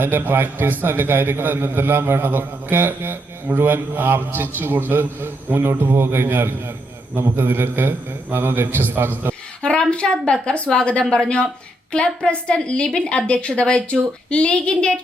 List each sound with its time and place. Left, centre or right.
0.0 s a man's voice: right
9.6 s a woman's voice: centre